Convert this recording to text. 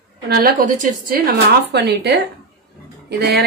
நல்லா கொதிச்சிருச்சு. நம்ம ஆஃப் பண்ணிட்டு இதை